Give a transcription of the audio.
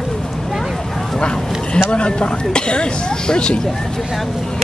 Wow. Another hug for Paris. Where is she?